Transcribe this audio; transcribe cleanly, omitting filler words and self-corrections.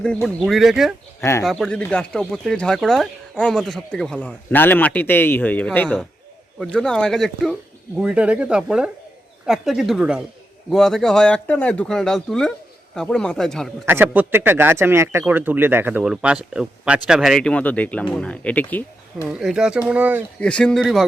3 foot গুঁড়ি রেখে তারপর যদি গাছটা উপর থেকে ঝাড় করা হয়, আমার মতে সব থেকে ভালো হয়। নাহলে মাটিতে ই হয়ে যাবে, তাই তো? ওর জন্য আমার কাছে একটু গুঁড়িটা রেখে তারপরে একটা কি দুটো ডাল গোড়া থেকে হয় একটা নয় দুখানা ডাল তুলে তারপরে মাথায় ঝাড় করতে। আচ্ছা, প্রত্যেকটা গাছ আমি একটা করে তুললে দেখাতে বলবো। পাঁচটা ভ্যারাইটি মতো দেখলাম মনে হয়। এটা কি? এটা আছে মনে হয় এসিন্দুরি।